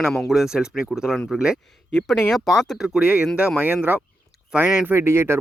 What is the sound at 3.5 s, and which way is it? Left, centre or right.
Speech, right.